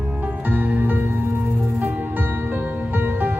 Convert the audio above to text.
(no speech)